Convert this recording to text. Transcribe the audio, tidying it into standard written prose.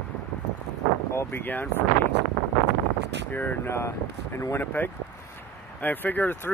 All began for me here in Winnipeg. I figured through.